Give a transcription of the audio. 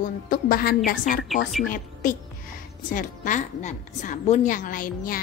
Untuk bahan dasar kosmetik serta dan sabun yang lainnya.